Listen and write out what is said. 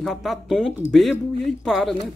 Já tá tonto, bebo, e aí para, né?